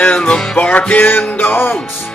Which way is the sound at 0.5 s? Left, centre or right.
Left.